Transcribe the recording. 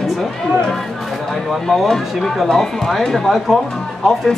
Eine Ein-Mann-Mauer, die Chemiker laufen ein, der Ball kommt auf den